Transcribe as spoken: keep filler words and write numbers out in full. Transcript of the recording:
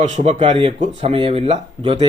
ಶುಭ ಕಾರ್ಯಕ್ಕೂ ಸಮಯವಿಲ್ಲ. ಜೊತೆ.